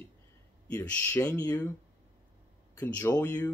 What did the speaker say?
Either shame you, cajole you.